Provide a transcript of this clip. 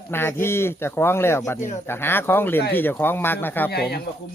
หน้าที่เจ้าของแล้วบัดนี้ก็หาของเล่นที่เจ้าของมักนะครับผม